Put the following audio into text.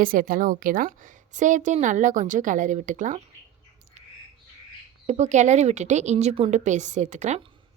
சேர்த்தாலும் ஓகே தான். சேர்த்து நல்லா கொஞ்சம் கிளறி விட்டுக்கலாம். இப்போ கிளறி விட்டுட்டு இஞ்சி பூண்டு பேஸ்ட் சேர்த்துக்கிறேன்.